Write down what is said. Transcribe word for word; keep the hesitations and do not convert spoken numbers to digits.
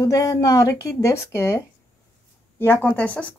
Tudo é na hora que Deus quer e acontece as